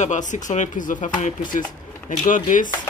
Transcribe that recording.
About 600 pieces or 500 pieces. I got this.